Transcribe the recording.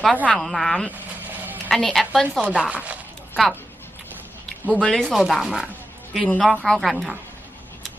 ก็สั่งน้ำ อันนี้แอปเปิลโซดา กับบลูเบอร์รี่โซดามา กินก็เข้ากันค่ะ